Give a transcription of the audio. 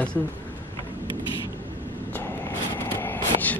Rasa.